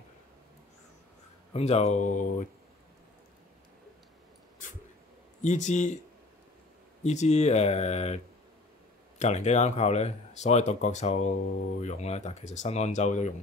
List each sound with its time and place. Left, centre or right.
1.5 s speech: left
5.4 s speech: left
7.0 s speech: left
9.2 s speech: left